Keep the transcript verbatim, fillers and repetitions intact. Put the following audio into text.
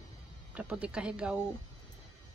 Pra poder carregar o,